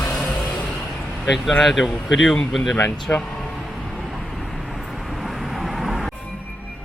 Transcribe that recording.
맥도날드 요거 그리운 분들 많죠?